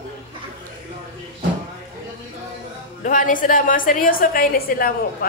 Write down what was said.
Duha ni sila, mga seryoso kay ni sila mo.